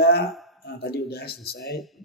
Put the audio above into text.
Tadi udah selesai.